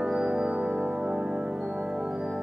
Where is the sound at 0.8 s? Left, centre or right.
Right.